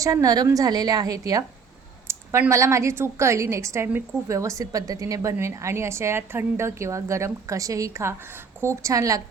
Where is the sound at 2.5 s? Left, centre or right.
Right.